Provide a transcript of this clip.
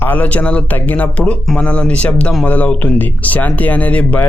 ఆలోచనలు తగ్గినప్పుడు మనలో నిశ్శబ్దం మొదలవుతుంది. శాంతి అనేది.